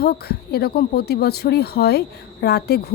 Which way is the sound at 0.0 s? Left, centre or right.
Left.